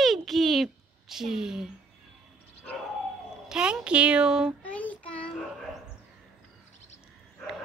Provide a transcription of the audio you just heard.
Gift. Thank you. Welcome.